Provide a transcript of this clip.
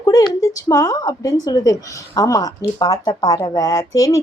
கூட இருந்துச்சுமா அப்படின்னு சொல்லுது. ஆமாம், நீ பார்த்த பறவை, தேனி.